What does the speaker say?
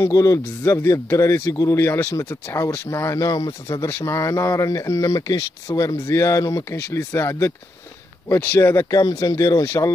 نقولوا بزاف ديال الدراري تيقولوا لي علاش ما تتحاورش معنا وما تتهضرش معنا، راني ان ما كاينش التصوير مزيان وما كاينش اللي يساعدك، وهذا الشيء هذا كامل تنديروه ان شاء الله.